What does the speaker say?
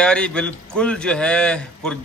तैयारी बिल्कुल जो है।